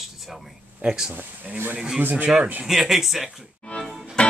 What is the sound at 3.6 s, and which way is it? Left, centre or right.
Music, left.